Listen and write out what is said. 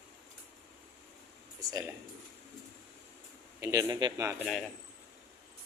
ไปใส่ละ เห็นเดินแวบๆมาไปไหนละ?